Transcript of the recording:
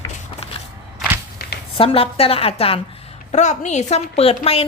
สำหรับแต่ละอาจารย์ รอบนี้ซ้ำเปิดใหม่